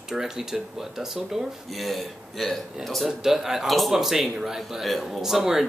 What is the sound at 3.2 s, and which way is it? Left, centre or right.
Speech, centre.